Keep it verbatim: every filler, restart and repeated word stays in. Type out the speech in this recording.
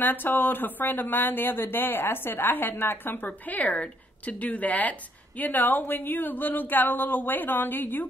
I told a friend of mine the other day, I said I had not come prepared to do that. You know, when you little got a little weight on you, you